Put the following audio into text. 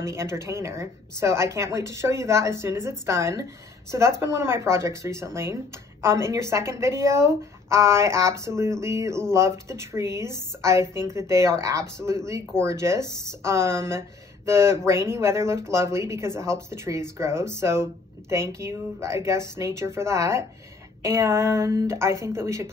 The Entertainer. So I can't wait to show you that as soon as it's done. So that's been one of my projects recently. In your second video, I absolutely loved the trees. I think that they are absolutely gorgeous. The rainy weather looked lovely because it helps the trees grow. So thank you, I guess, nature, for that. And I think that we should